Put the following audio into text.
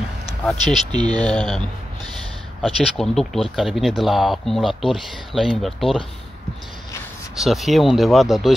Acești conductori care vine de la acumulatori la invertor să fie undeva de